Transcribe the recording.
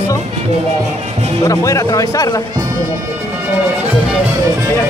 Para poder atravesarla. Mira.